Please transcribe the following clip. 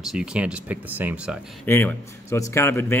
So you can't just pick the same side. Anyway, so it's kind of advanced.